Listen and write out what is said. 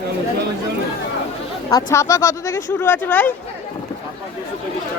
আর ছাপা কত থেকে শুরু আছে ভাই?